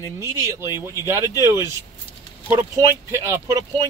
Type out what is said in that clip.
And immediately what you got to do is put a point.